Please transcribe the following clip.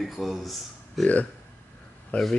Close. Yeah. Harvey.